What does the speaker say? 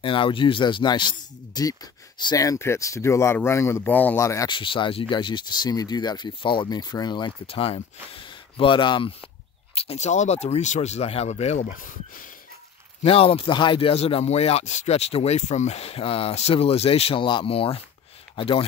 And I would use those nice deep sand pits to do a lot of running with the ball and a lot of exercise. You guys used to see me do that if you followed me for any length of time. But it's all about the resources I have available. Now I'm up the high desert. I'm way out, stretched away from civilization a lot more. I don't